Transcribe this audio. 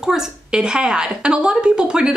Of course, it had. And a lot of people pointed